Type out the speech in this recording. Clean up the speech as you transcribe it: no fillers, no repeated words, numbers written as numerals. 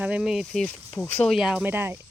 ไม่มีที่ผูกโซ่ยาวไม่ได้